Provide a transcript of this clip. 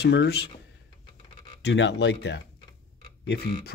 Customers do not like that. If you